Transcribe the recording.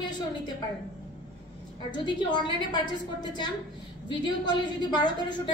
এসেও নিতে পারেন। আর যদি কি অনলাইনে পারচেস করতে চান, ভিডিও কলে যদি 1200-1300।